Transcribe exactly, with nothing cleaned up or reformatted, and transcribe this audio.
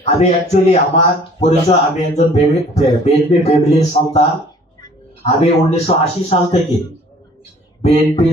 আমি অ্যাকচুয়ালি আমার পরিচয়, আমি একজন বিএনপি ফ্যামিলির সন্তান। আমি উনিশশো আশি সাল থেকে বিএনপি।